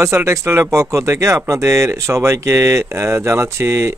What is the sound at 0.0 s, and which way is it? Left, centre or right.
Speech, right.